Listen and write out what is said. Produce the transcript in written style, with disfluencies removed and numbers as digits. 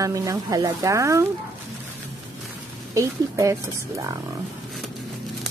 Namin ng halagang 80 pesos lang.